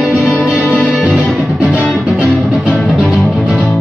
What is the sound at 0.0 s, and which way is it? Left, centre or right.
Music, centre.